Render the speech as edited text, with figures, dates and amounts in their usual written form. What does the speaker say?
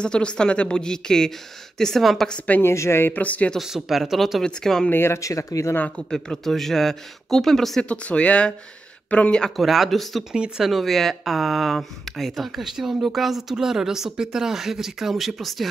Za to dostanete bodíky, ty se vám pak zpeněžej, prostě je to super. Tohle to vždycky mám nejradši, takovýhle nákupy, protože koupím prostě to, co je pro mě akorát dostupný cenově a je to. Tak ještě vám dokázat tuhle radost, opět teda, jak říkám, už je prostě.